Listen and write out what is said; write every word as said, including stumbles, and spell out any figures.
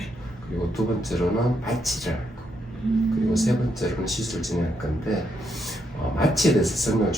그리고 두 번째로는 마취를 할 거고, 그리고 세 번째로는 시술을 진행할 건데 어, 마취에 대해서 설명을.